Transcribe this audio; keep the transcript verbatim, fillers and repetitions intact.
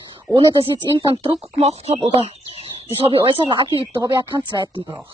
Ohne dass ich jetzt irgendeinen Druck gemacht habe oder das habe ich alles allein geübt, da habe ich auch keinen zweiten gebraucht.